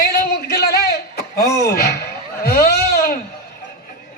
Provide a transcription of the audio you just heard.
Dialogue ಮುಗ್ದಿಲ್ಲ. ಓ. ಓ.